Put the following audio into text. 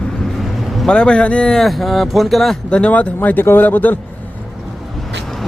मला भैयाने फोन केला, धन्यवाद माहिती कळवल्याबद्दल.